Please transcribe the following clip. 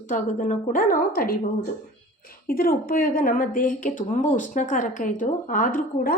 ಸುಸ್ತಾಗೋದನ್ನು ಕೂಡ ನಾವು ತಡಿಬಹುದು. ಇದರ ಉಪಯೋಗ ನಮ್ಮ ದೇಹಕ್ಕೆ ತುಂಬ ಉಷ್ಣಕಾರಕ ಇದು. ಆದರೂ ಕೂಡ.